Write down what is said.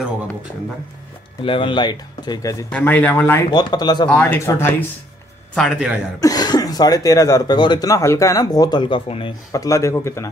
होगा बॉक्स के अंदर। 11 लाइट, ठीक है जी। MI 11 light, बहुत पतला सा 8 128, 13,500 रुपये। 13,500 रुपये का। और इतना हल्का है ना, बहुत हल्का फोन है, पतला देखो कितना।